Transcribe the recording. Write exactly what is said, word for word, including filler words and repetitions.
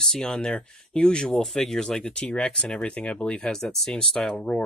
See on their usual figures like the T-Rex and everything, I believe, has that same style roar.